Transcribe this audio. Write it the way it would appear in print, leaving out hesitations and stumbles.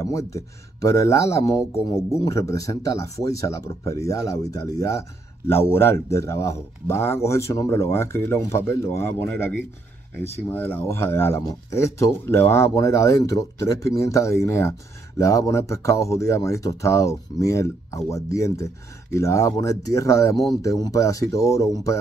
Muerte. Pero el álamo con Ogún representa la fuerza, la prosperidad, la vitalidad laboral de trabajo. Van a coger su nombre, lo van a escribir en un papel, lo van a poner aquí encima de la hoja de álamo. Esto le van a poner adentro 3 pimientas de Guinea, le van a poner pescado judía, maíz tostado, miel, aguardiente, y le van a poner tierra de monte, un pedacito de oro, un pedacito